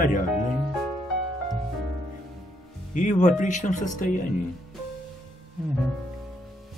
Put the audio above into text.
Нарядные. И в отличном состоянии. Угу.